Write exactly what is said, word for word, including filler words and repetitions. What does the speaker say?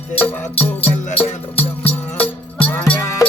వాక్కు గల్లరాలు బ్రహ్మ.